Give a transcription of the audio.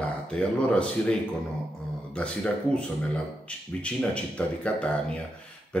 E allora si recano da Siracusa nella vicina città di Catania per